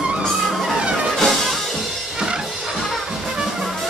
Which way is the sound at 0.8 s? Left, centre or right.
Right.